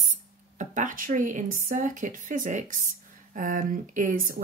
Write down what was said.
A battery in circuit physics is